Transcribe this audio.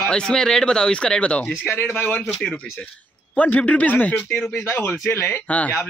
और इसमें रेट बताओ, इसका रेट बताओ. इसका रेट भाई 150 रुपीज है. 150 रुपीज में? 150 रुपीज भाई, होलसेल है. ये आप.